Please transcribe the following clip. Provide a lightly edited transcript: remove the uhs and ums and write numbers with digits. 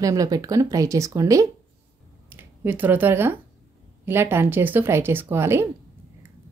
ఫ్లేమ్లో పెట్టుకొని ఫ్రై చేసుకోండి. ఇవి త్వరగా ఇలా టర్న్ చేస్తూ ఫ్రై చేసుకోవాలి.